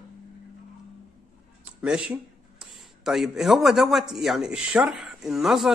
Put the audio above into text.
ماشي. طيب هو دوت يعني الشرح النظري.